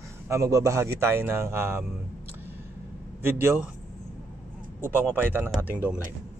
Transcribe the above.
Magbabahagi tayo ng video upang mapalitan ang ating dome light.